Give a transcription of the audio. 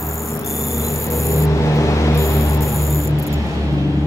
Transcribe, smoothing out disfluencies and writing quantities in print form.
(no speech)